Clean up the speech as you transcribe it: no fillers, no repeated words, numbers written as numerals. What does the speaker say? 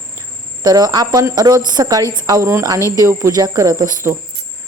तर आपण रोज सकाळीच आवरून आणि देवपूजा करत असतो.